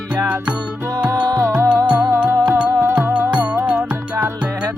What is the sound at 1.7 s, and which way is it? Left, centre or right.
Music, right.